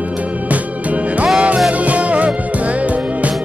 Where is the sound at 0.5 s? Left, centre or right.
Right.